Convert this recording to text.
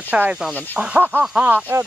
Ties on them. Oh,